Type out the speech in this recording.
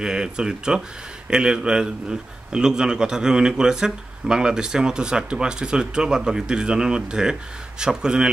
চরিত্র এলের লোকজনের কথা ভেবে উনি করেছেন। বাংলাদেশ থেকে মাত্র 4টি 5টি চরিত্র, বাদ বাকি 30 জনের মধ্যে সব কজন।